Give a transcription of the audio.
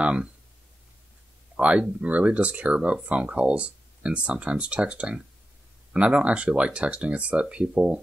I really just care about phone calls and sometimes texting. And I don't actually like texting. It's that people